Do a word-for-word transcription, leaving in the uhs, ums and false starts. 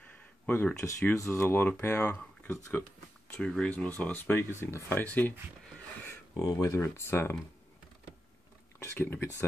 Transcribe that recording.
Whether it just uses a lot of power because it's got two reasonable sized speakers in the face here, or whether it's um, just getting a bit